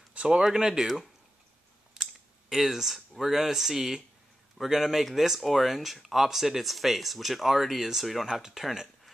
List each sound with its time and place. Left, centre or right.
0.1 s a sound: right
0.4 s speech: centre
2.5 s speech: centre
8.3 s speech: centre